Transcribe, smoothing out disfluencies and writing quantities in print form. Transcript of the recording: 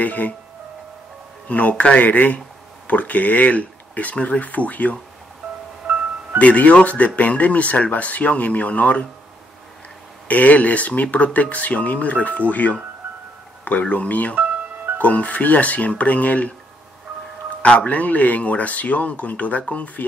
Deje. No caeré, porque Él es mi refugio. De Dios depende mi salvación y mi honor. Él es mi protección y mi refugio. Pueblo mío, confía siempre en Él. Háblenle en oración con toda confianza.